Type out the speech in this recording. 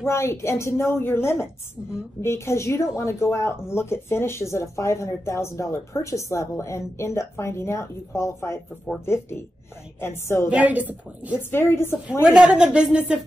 Right, and to know your limits, because you don't want to go out and look at finishes at a $500,000 purchase level and end up finding out you qualify for $450,000. Right. And so very disappointing. It's very disappointing. We're not in the business of